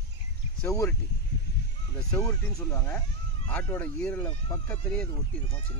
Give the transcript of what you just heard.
செவுருட்டி, இந்த செவுருட்டின்னு சொல்லுவாங்க. ஆட்டோட ஈரலை பக்கத்துலேயே இது ஒட்டி இருக்கும். சின்ன.